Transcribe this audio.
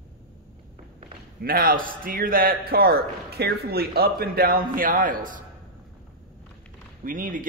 Now steer that cart carefully up and down the aisles. We need to